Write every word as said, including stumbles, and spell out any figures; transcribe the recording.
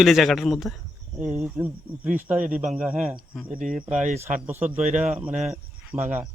এই জায়গাটার মধ্যে? এই ব্রিজটা এটি ভাঙ্গা, হ্যাঁ, এটি প্রায় ষাট বছর ধরে মানে ভাঙা।